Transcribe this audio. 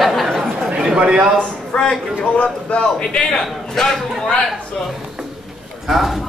Anybody else? Frank, can you hold up the belt? Hey Dana, you got it from Morat, so. Huh?